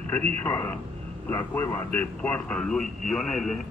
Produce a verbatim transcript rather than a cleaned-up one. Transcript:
Scărișoara, la cueva de Poarta lui Ionele.